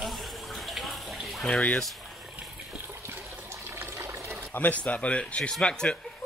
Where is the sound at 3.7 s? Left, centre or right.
Right.